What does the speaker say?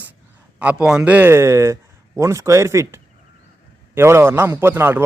அப்போ வந்து 1 square feet எவ்வளோ வரும்னா 34 ரூபா.